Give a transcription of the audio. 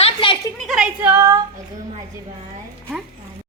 Plastic नाही करायचं. अगं माझे बाय. हा?